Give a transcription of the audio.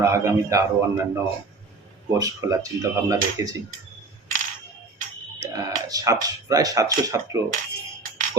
আগামীতে আরও অন্যান্য কোর্স খোলার চিন্তাভাবনা রেখেছি। প্রায় 700 ছাত্র।